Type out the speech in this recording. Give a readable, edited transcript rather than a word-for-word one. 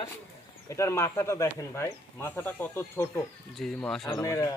এটার মাথাটা দেখেন ভাই, মাথাটা কত ছোট। জি জি মাশাআল্লাহ। আপনার।